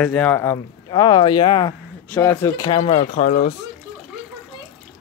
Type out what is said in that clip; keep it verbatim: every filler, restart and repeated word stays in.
You know, um. Oh yeah. Show that to the camera, Carlos.